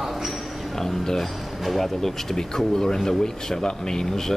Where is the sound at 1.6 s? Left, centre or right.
Centre.